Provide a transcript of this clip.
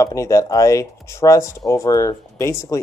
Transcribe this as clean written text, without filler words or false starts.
Company that I trust over basically